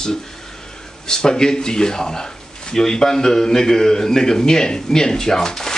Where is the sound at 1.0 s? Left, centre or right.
Left.